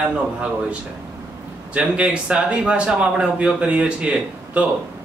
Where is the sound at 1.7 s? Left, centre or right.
Centre.